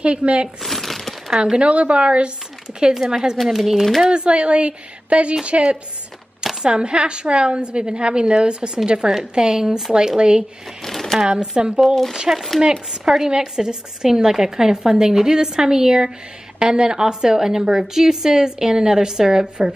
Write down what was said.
Cake mix, granola bars. The kids and my husband have been eating those lately. Veggie chips, some hash rounds. We've been having those with some different things lately. Some bold Chex Mix, party mix. It just seemed like a kind of fun thing to do this time of year. And then also a number of juices and another syrup for